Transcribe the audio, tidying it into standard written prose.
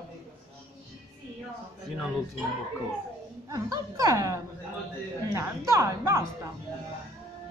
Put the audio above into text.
Fino all'ultimo boccone. Perché? No, dai, basta.